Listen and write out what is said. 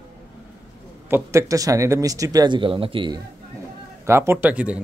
প্রত্যেকটা শাইন। এটা মিষ্টি পেঁয়াজি কালার নাকি? কাপড়টা কি দেখেন।